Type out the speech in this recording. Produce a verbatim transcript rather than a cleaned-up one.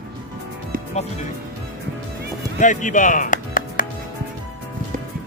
まっすぐ出てくる。ナイスキーパー。